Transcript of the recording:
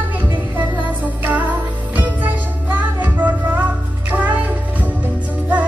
ได้เห็นและสบตาในใจฉันแล้วได้โปรดรับไว้เป็นจำเลย